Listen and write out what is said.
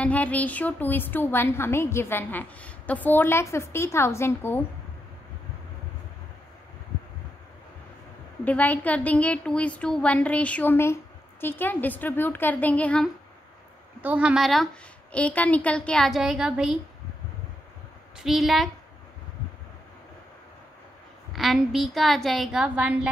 है, रेशियो 2:1 हमें गिवन है। तो 4,50,000 को डिवाइड कर देंगे 2:1 रेशियो में, ठीक है, डिस्ट्रीब्यूट कर देंगे हम, तो हमारा ए का निकल के आ जाएगा भाई 3 लाख एंड बी का आ जाएगा 1।